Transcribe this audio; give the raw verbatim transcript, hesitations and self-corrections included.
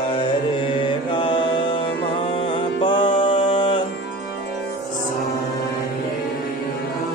रे गा मा पा।